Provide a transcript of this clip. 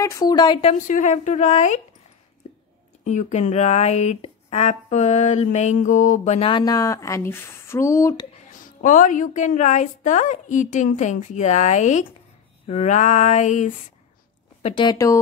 Food items you have to write. You can write apple, mango, banana, any fruit, or you can write the eating things like rice, potato.